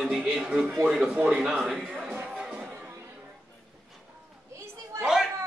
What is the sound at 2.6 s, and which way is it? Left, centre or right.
Music, right.